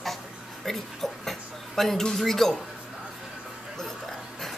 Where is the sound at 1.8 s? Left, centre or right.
Centre.